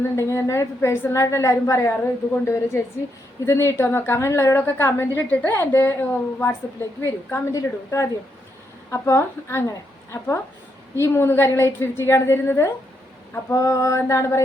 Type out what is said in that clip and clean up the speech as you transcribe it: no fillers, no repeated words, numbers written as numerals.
ഉണ്ടെങ്കിൽ തന്നെ പേഴ്സണലായിട്ട് എല്ലാവരും പറയാറ്, ഇത് കൊണ്ടുവരും ചേച്ചി, ഇത് നീട്ടോ നോക്കാം. അങ്ങനെയുള്ളവരോടൊക്കെ കമൻറ്റിലിട്ടിട്ട് എന്റെ വാട്സപ്പിലേക്ക് വരും, കമൻറ്റിലിടും കേട്ടോ ആദ്യം. അപ്പോൾ അങ്ങനെ, അപ്പോൾ ഈ മൂന്ന് കാര്യങ്ങൾ 850-ക്കാണ് തരുന്നത്. അപ്പോൾ എന്താണ് പറയുക?